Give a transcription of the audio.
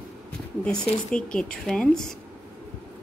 This is the kit, friends.